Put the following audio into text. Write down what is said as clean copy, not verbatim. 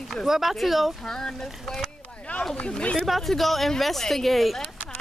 We're about to go. Turn this way. Like, no, we're about to go investigate.